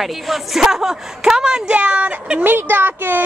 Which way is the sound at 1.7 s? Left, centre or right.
Right.